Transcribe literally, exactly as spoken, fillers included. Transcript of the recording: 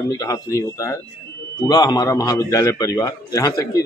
का हाथ नहीं होता है। पूरा हमारा महाविद्यालय परिवार, यहाँ तक कि।